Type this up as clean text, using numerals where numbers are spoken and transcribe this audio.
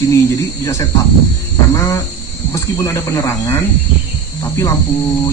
Sini, jadi bisa setup. Karena meskipun ada penerangan, tapi lampu.